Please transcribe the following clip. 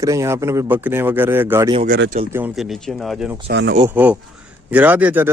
रहे हैं यहाँ पे ना बकरियां वगैरह या गाड़ियां वगैरह चलते हैं, उनके नीचे ना आ जाए, नुकसान। ओहो, गिरा दिया चाचा।